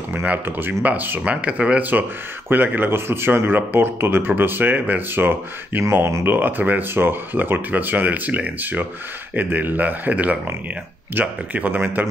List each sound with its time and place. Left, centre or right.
0.5 s speech: right
1.2 s speech: right
2.5 s speech: right